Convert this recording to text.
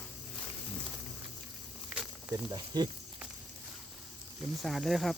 เป็นได เต็มสาดเลยครับ